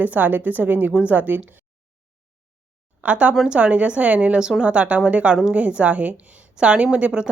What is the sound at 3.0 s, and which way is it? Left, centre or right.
Speech, right.